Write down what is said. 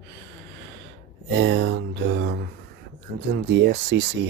And then the SCC.